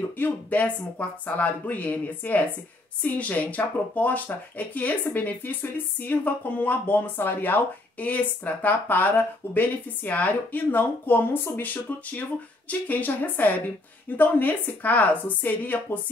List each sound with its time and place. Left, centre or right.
0.2 s speech: centre